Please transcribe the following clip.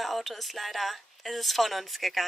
Auto ist leider, es ist von uns gegangen.